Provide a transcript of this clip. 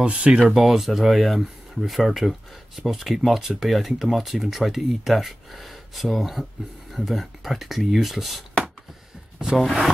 Those cedar boughs that I refer to, supposed to keep moths at bay. I think the moths even tried to eat that, so practically useless. So.